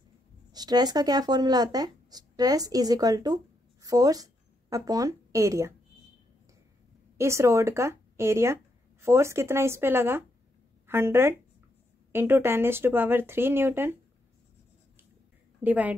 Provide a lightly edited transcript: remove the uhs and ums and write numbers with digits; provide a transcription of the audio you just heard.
Stress का क्या formula आता है? Stress is equal to force upon area. इस रॉड का एरिया, फोर्स कितना इस पे लगा, 100 into 10 to power 3 newton divide।